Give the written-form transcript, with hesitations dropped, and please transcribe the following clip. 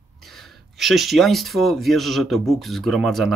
Chrześcijaństwo wierzy, że to Bóg zgromadza